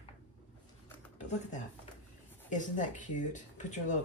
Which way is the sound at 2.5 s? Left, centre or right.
Left.